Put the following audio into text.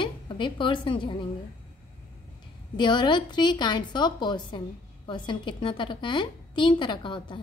अभी पर्सन जानेंगे। There are three kinds of person. Person कितना तरह का है? तीन तरह का होता है।